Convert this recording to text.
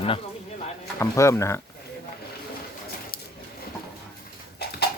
นะ ทำเพิ่มนะฮะ